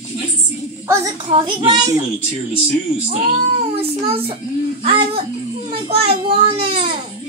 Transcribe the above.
Why does it smell good? Oh, is it coffee grind? Yeah, it's a little tiramisu style. Oh, it smells. Oh my god, I want it.